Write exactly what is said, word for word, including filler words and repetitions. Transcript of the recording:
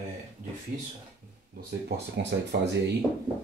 É difícil, você possa, consegue fazer aí.